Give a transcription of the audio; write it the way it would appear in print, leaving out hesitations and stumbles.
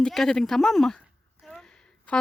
Dikkat edin, tamam mı? Tamam.